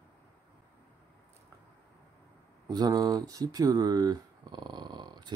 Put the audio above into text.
우선은 CPU를